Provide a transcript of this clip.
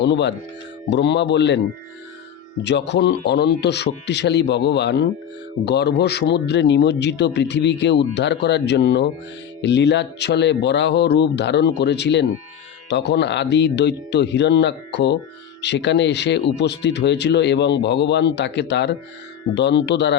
অনুবাদ। ব্রহ্মা বললেন, যখন অনন্ত শক্তিশালী ভগবান গর্ভ সমুদ্রে নিমজ্জিত পৃথিবীকে উদ্ধার করার জন্য লীলাচ্ছলে বরাহ রূপ ধারণ করেছিলেন, তখন আদি দৈত্য হিরণ্যাক্ষ সেখানে এসে উপস্থিত হয়েছিল এবং ভগবান তাকে তার দন্ত দ্বারা।